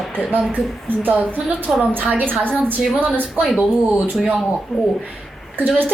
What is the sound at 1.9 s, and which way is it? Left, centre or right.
Speech, right.